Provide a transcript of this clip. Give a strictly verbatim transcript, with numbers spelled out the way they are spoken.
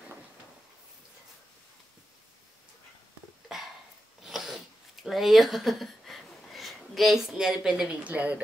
അയ്യോ ഗൈസ്, ഞാനിപ്പോൾ എന്റെ വീട്ടിലാണ് കേട്ടോ.